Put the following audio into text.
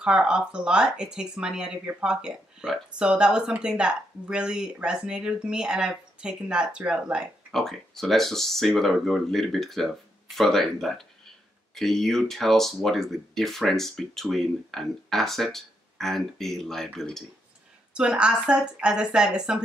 Car off the lot, it takes money out of your pocket. Right. So that was something that really resonated with me, and I've taken that throughout life. Okay, so let's just see whether we go a little bit further in that. Can you tell us what is the difference between an asset and a liability? So an asset, as I said, is something